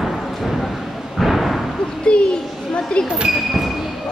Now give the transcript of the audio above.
Ух ты, смотри, как.